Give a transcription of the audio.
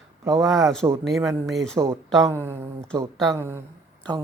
เพราะว่าสูตรนี้มันมีสูตรต้อง